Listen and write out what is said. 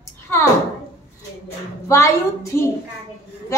हाँ, वायु थी।